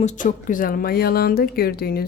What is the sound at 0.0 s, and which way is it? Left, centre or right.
Speech, left.